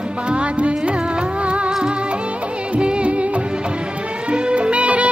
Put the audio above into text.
बाद आए हैं। मेरे।